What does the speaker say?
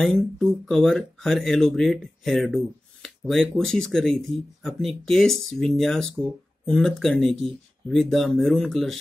Trying to cover her elaborate hairdo, वह कोशिश कर रही थी अपनी केश विन्यास को उन्नत करने की, with the maroon colour.